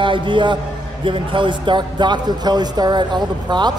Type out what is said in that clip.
Idea, giving Dr. Kelly Starrett all the props.